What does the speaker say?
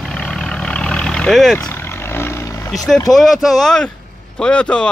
Evet. İşte Toyota var. Toyota var.